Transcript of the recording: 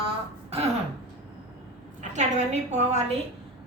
అట్లాంటివన్నీ పోవాలి.